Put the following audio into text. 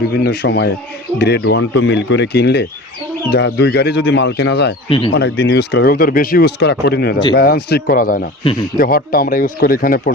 বিভিন্ন সময়ে গ্রেড 1-2 মিল করে কিনলে, যা দুই গাড়ি যদি মাল কেনা যায় অনেকদিন ইউজ করা, ওগুলো তো বেশি ইউজ করা কঠিন হয়ে যায়, ব্যালেন্স ঠিক করা যায় না। তো হটটা আমরা ইউজ করি এখানে।